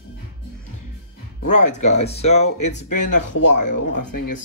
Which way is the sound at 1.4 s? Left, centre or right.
Left.